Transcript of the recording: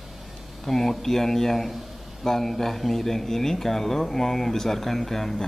Kemudian yang tanda miring ini kalau mau membesarkan gambar.